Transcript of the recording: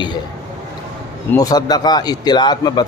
है। मुसद्दका इत्तलात में।